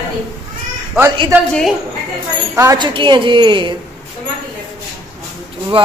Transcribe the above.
और इधर जी आ चुकी हैं जी। वाह।